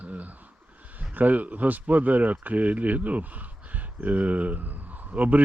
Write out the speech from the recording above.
Господаря ну, обрізає.